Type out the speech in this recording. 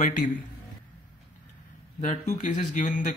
by TB. There are two cases given in the